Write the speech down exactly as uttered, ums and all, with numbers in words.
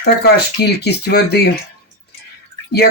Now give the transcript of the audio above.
Така ж кількість води.